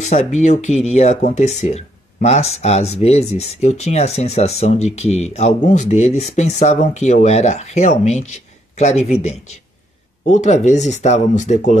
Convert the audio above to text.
Sabia o que iria acontecer, mas, às vezes, eu tinha a sensação de que alguns deles pensavam que eu era realmente clarividente. Outra vez estávamos decolando.